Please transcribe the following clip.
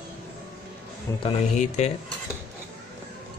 Punta ng heater.